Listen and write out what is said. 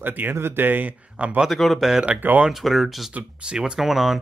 At the end of the day, I'm about to go to bed. I go on Twitter just to see what's going on.